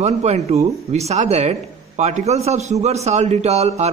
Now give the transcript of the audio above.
1.2, we saw that particles of sugar, salt, Dettol are